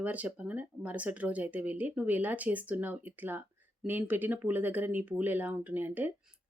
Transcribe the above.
వారు చెప్పంగానే మరుసటి రోజు అయితే వెళ్ళి, నువ్వు ఎలా చేస్తున్నావు ఇట్లా, నేను పెట్టిన పూల దగ్గర నీ పూలు ఎలా ఉంటున్నాయి అంటే,